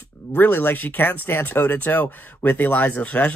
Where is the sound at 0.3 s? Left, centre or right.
Left.